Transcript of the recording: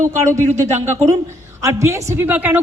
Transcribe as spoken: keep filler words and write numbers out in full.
কারো বিরুদ্ধে দাঙ্গা করুন। আর বিএসএফ বা কেন?